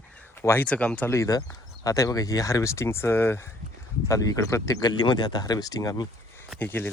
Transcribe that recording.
वाहीचं काम चालू आहे इथं. आता हे बघा, हे हार्वेस्टिंगचं चालू आहे इकडे. प्रत्येक गल्लीमध्ये आता हार्वेस्टिंग आम्ही हे केलेलं.